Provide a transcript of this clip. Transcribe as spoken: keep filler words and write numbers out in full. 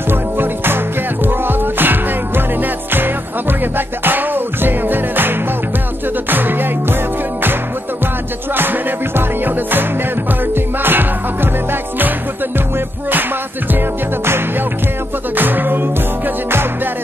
Run for these punk ass broads, but you ain't running that scam. I'm bringing back the old jams, and it ain't mo bounce to the twenty-eight grams. Couldn't get with the Roger Trot, man. Everybody on the scene and burnt him out. I'm coming back smooth with the new improved Monster Jam. Get the video cam for the groove, cause you know that it's.